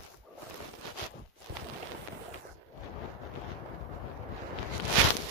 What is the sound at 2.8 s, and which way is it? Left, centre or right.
Vehicle, left.